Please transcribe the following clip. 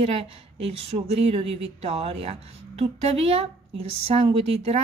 Il suo grido di vittoria. Tuttavia, il sangue di